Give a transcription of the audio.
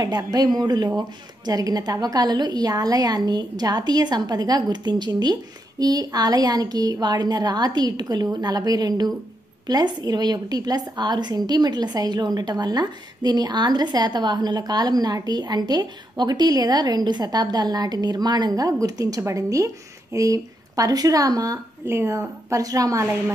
73లో జరిగిన తవ్వకాలలో ఈ ఆలయాన్ని జాతీయ సంపదగా గుర్తించింది. ఈ ఆలయానికి వాడిన రాతి ఇటుకలు 42 + 21 + 6 సెంటీమీటర్ల సైజులో ఉండటం వలన దీన్ని ఆంధ్ర శాతవాహనుల కాలం నాటి అంటే 1 లేదా 2 శతాబ్దాల నాటి నిర్మాణంగా గుర్తించబడింది. ఇది పరశురామాలయం.